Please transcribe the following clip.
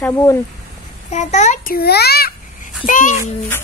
Sabun. 1, 2, 3.